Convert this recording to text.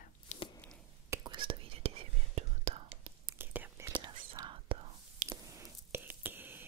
Che questo video ti sia piaciuto, che ti abbia rilassato e che.